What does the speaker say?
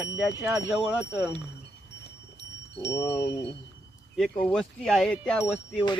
खड्ड्याच्या जवळच एक वस्ती आहे, त्या वस्तीवर.